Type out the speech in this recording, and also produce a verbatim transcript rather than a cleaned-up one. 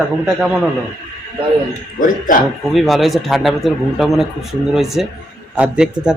ঘুমটা কেমন হলো? খুবই ভালো হয়েছে। ঠান্ডার ভেতরে ঘুমটা মনে খুব সুন্দর হয়েছে। আর দেখতে থাক।